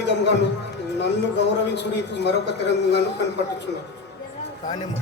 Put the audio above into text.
విధంగాను నన్ను గౌరవించు రీతి మరొక తరంగాను కనపట్టుచున్నది.